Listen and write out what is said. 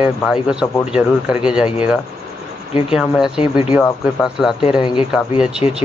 भाई को सपोर्ट ज़रूर करके जाइएगा, क्योंकि हम ऐसी ही वीडियो आपके पास लाते रहेंगे, काफ़ी अच्छी अच्छी।